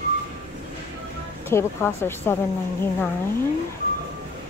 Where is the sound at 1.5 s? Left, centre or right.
Centre.